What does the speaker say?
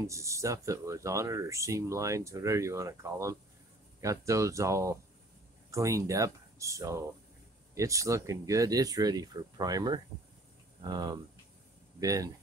And stuff that was on it, or seam lines, whatever you want to call them. Got those all cleaned up, so it's looking good. It's ready for primer. Been